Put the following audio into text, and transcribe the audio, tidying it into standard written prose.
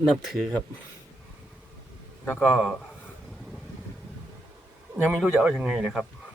นับถือครับ แล้วก็ ยังไม่รู้จะเอายังไงเลยครับ